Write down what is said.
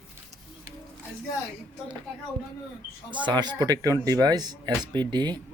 Surge protection device SPD।